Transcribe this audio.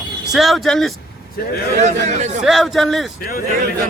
Save journalist, save journalist.